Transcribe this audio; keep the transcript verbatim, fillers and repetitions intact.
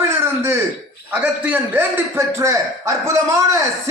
இருந்து அகத்தியன் வேண்டி பெற்ற அற்புதமான.